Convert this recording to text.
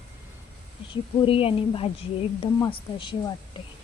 अशी पुरी आणि भाजी एकदम मस्त अशी वाटते.